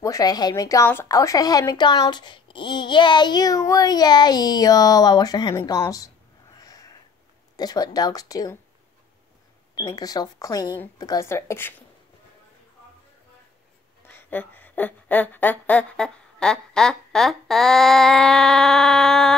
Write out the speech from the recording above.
Wish I had McDonald's. I wish I had McDonald's. Yeah, you were, yeah, yo. I wish I had McDonald's. That's what dogs do. They make themselves clean because they're itchy.